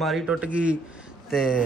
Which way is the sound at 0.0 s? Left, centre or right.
Centre.